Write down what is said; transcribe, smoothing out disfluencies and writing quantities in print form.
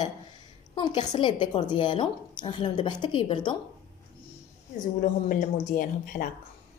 المهم كيخسر ليه الديكور ديالو. غنخليهم دابا حتى كيبردوا، نزولوهم من ال moule ديالهم بحال هكا.